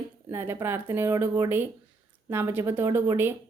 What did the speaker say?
നല്ല പ്രാർത്ഥനയോടുകൂടി നാമജപത്തോടുകൂടി.